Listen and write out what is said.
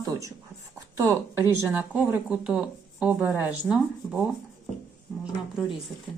Точок. Хто ріже на коврику, то обережно, бо можна прорізати.